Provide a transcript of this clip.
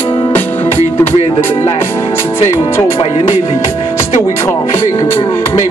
Can read the riddle of life. It's a tale told by an idiot. Still we can't figure it. Maybe.